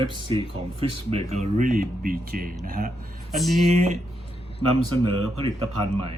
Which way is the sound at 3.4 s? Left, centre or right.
Centre.